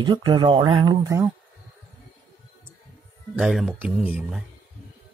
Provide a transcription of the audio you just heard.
Rất là rõ ràng luôn, thấy không? Đây là một kinh nghiệm đấy.